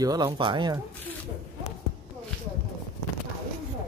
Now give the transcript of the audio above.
Giữa là không phải nha.